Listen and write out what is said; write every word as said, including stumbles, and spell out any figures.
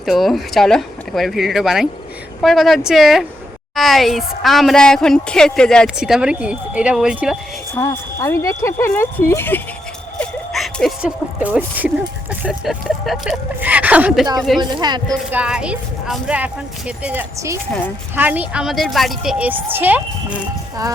তো চলো একবারে ভিডিওটা বানাই, পরে কথা হচ্ছে। গাইস, আমরা এখন খেতে যাচ্ছি। তারপরে কি এটা বলছিল, হ্যাঁ আমি দেখে ফেলেছি, পেশাব করতে বলছিল আমাদেরকে। হ্যাঁ, তো গাইস আমরা এখন খেতে যাচ্ছি। হ্যাঁ। হানি আমাদের বাড়িতে এসছে। হুম।